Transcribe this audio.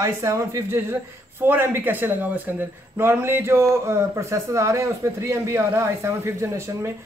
i7 5th generation 4 MB cache लगा हुआ है इसके अंदर। नॉर्मली जो प्रोसेसर आ रहे हैं उसमें 3 MB आ रहा है i7 5th generation में।